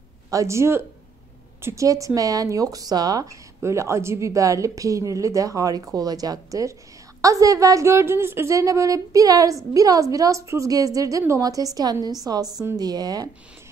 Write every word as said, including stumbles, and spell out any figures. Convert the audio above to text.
Acı tüketmeyen yoksa böyle acı biberli, peynirli de harika olacaktır. Az evvel gördüğünüz üzerine böyle biraz biraz biraz tuz gezdirdim, domates kendini salsın diye.